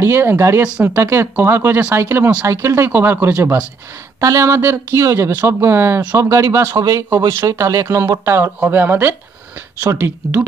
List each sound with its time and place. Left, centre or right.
0.0 s speech: right
4.2 s speech: right
4.5 s speech: right
5.3 s speech: right
6.8 s speech: right
8.5 s speech: right